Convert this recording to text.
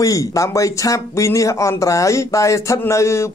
2 ដើម្បីឆាប់វិនាសអន្តរាយដែលស្ថិតនៅ